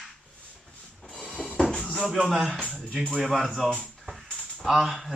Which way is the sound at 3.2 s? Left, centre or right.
Centre.